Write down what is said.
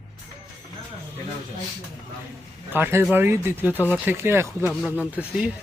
কাঠের বাড়ির দ্বিতীয় তলা থেকে এখন আমরা নামতেছি।